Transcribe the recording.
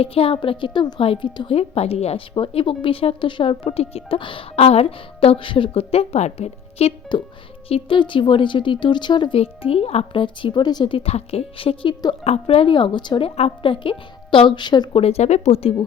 দেখে আমরা কিন্তু ভয়ভীত হয়ে পালিয়ে আসবো এবং বিষাক্ত সর্পটি কিন্তু আর দংশন করতে পারবে না। কিন্তু কিন্তু জীবনে যদি দুর্জন ব্যক্তি আপনার জীবনে যদি থাকে, সে কিন্তু আপনারই অগোচরে আপনাকে দংশন করে যাবে প্রতি।